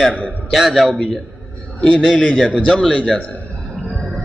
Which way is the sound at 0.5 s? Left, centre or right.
Centre.